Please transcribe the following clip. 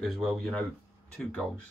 As well, you know, 2 goals.